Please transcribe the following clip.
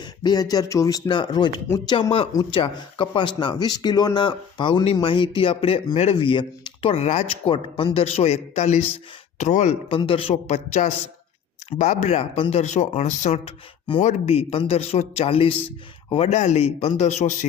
2024ના રોજ ઊંચામાં ઊંચા કપાસના 20 કિલોના ભાવની માહિતી આપણે મેળવીએ તો રાજકોટ 1541, ધ્રોલ 1550, બાબરા 1568, મોરબી 1540, વડાલી 1500.